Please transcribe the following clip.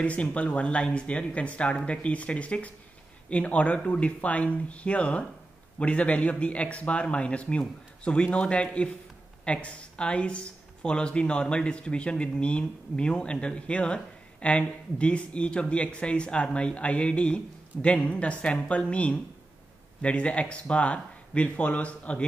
Very simple, one line is there. You can start with the t statistics in order to define here what is the value of the x bar minus mu. So we know that if xi's follows the normal distribution with mean mu and here, and these each of the xi's are my IID, then the sample mean, that is the x bar, will follows again.